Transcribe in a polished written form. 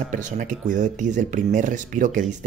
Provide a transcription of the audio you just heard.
Persona que cuidó de ti desde el primer respiro que diste.